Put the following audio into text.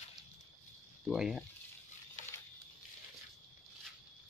Tuh aya.